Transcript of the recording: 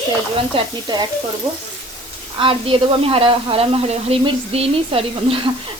Schezwan চাটনিটা add করব। আর দিয়ে দেবো আমি হারি মির্চ দিইনি, সরি বন্ধুরা।